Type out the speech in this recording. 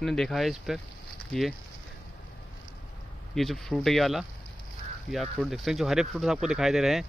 आपने देखा है इस पर ये जो फ्रूट है ये वाला, ये आप फ्रूट देख सकते हैं, जो हरे फ्रूट्स आपको दिखाई दे रहे हैं।